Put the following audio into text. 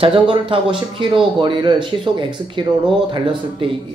자전거를 타고 10km 거리를 시속 xkm로 달렸을 때.